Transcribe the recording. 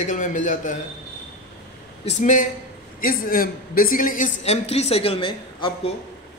Cycle में मिल जाता है। इसमें बेसिकली इस M3 cycle में आपको।